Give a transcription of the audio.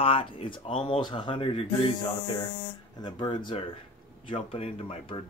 Hot. It's almost 100 degrees out there, and the birds are jumping into my bird.